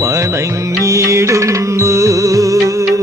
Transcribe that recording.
വണങ്ങിടുന്നു.